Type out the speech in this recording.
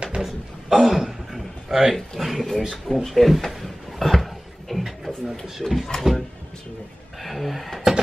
All right, let me scooch in. Open up the shit. 1, 2, 3.